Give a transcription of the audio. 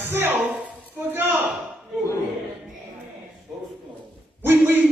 Self for God. We